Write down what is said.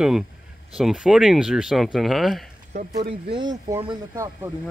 Some footings or something, huh? Sub footings in, forming the top footing.